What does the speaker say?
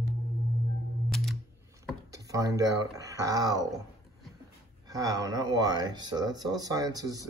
To find out how, not why. So that's all science is.